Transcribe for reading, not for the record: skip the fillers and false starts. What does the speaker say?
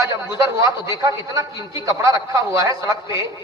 जब गुजर हुआ तो देखा कि इतना कीमती कपड़ा रखा हुआ है सड़क पे।